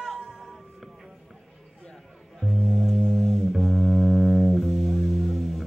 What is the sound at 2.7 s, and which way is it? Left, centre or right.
Music, centre.